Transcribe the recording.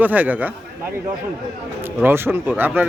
কোথায় কাকা? বাড়ি রসনপুর। রওশনপুর। আপনার।